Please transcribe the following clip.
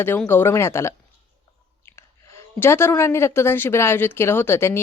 देऊन गौरविण्यात आलं. ज्या तरुणांनी रक्तदान शिबिर आयोजित केलं होतं त्यांनी.